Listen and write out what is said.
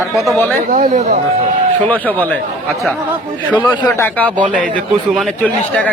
আর কত বলে? 1600 বলে। আচ্ছা, 1600 টাকা বলে। এই যে কচু, মানে 40 টাকা।